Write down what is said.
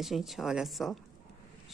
Gente, olha só.